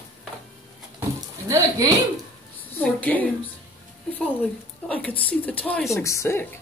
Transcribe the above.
Another game? More games. If only I could see the title. This looks sick.